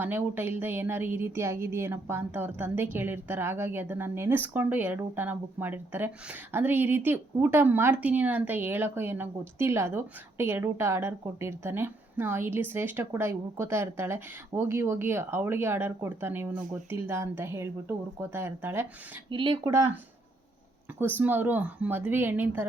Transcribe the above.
ಮನೆ ಊಟ ಇಲ್ಲದೆ ಏನಾರು ಈ ರೀತಿ ಆಗಿದೆಯೇನಪ್ಪ ಅಂತ ಅವ್ರ ತಂದೆ ಕೇಳಿರ್ತಾರೆ. ಹಾಗಾಗಿ ಅದನ್ನು ನೆನೆಸ್ಕೊಂಡು ಎರಡು ಊಟನ ಬುಕ್ ಮಾಡಿರ್ತಾರೆ. ಅಂದರೆ ಈ ರೀತಿ ಊಟ ಮಾಡ್ತೀನಿ ಅಂತ ಹೇಳೋಕ್ಕೋ ಏನೋ ಗೊತ್ತಿಲ್ಲ, ಅದು ಎರಡು ಊಟ ಆರ್ಡರ್ ಕೊಟ್ಟಿರ್ತಾನೆ. ಇಲ್ಲಿ ಶ್ರೇಷ್ಠ ಕೂಡ ಉರ್ಕೋತಾ ಇರ್ತಾಳೆ. ಹೋಗಿ ಹೋಗಿ ಅವಳಿಗೆ ಆರ್ಡರ್ ಕೊಡ್ತಾನೆ ಇವನು, ಗೊತ್ತಿಲ್ಲದ ಅಂತ ಹೇಳಿಬಿಟ್ಟು ಉರ್ಕೋತಾ ಇರ್ತಾಳೆ. ಇಲ್ಲಿ ಕೂಡ ಕುಸುಮ ಅವರು ಮದುವೆ ಹೆಣ್ಣಿನ ಥರ.